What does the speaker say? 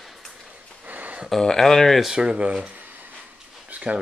Allen area is sort of a just kind of